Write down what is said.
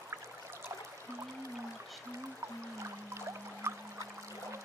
Be what you be.